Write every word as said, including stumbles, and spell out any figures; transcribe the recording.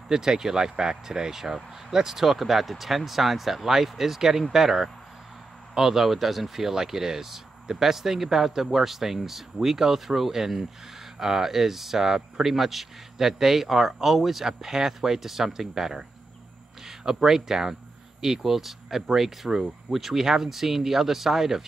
The Take Your Life Back Today show. Let's talk about the ten signs that life is getting better, although it doesn't feel like it is. The best thing about the worst things we go through in uh, is uh, pretty much that they are always a pathway to something better. A breakdown equals a breakthrough, which we haven't seen the other side of.